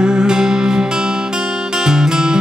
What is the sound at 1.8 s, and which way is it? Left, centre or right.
Music, centre.